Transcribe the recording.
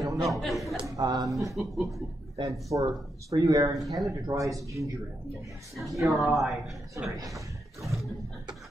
Don't know. And for you, Aaron, Canada Dry's ginger ale. DRI, sorry.